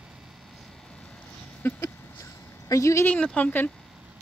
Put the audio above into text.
Are you eating the pumpkin?